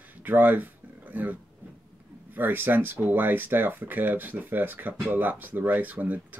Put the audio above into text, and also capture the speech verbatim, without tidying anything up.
Drive in a very sensible way, stay off the curbs for the first couple of laps of the race when the